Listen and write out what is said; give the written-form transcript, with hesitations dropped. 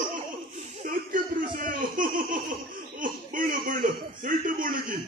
Sakit, bro, saya. Oh, baiklah, baiklah. Saya tak mau lagi.